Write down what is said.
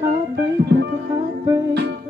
Heartbreak after heartbreak.